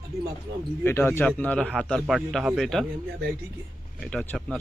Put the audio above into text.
এটা হচ্ছে আপনার হাতার পার্টটা হবে এটা। এটা হচ্ছে আপনার।